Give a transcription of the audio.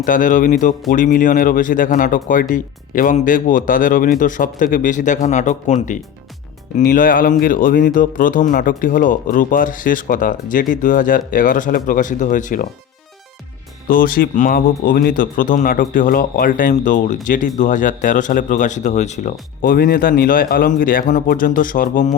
তাদের অভিনীত 20 মিলিয়নেরও বেশি দেখা নাটক কয়টি এবং দেখব তাদের অভিনীত সবথেকে বেশি দেখা নাটক কোনটি। নিলয় আলমগীর অভিনীত প্রথম নাটকটি হল রূপার শেষ কথা, যেটি 2011 সালে প্রকাশিত হয়েছিল। তৌসিফ মাহবুব অভিনীত প্রথম নাটকটি হল অল টাইম দৌড়, যেটি 2013 সালে প্রকাশিত হয়েছিল। অভিনেতা নিলয় আলমগীর এখনও পর্যন্ত সর্বমোট।